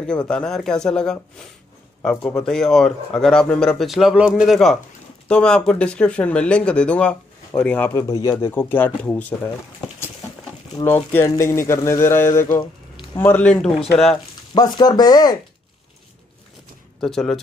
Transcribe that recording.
करके बताना यार कैसा लगा, आपको पता ही है। और अगर आपने मेरा पिछला व्लॉग नहीं देखा तो मैं आपको डिस्क्रिप्शन में लिंक दे दूंगा। और यहाँ पे भैया देखो क्या ठूस रहा है, व्लॉग की एंडिंग नहीं करने दे रहा है, ये देखो मर्लिन ठूस रहा है, बस कर बे। तो चलो।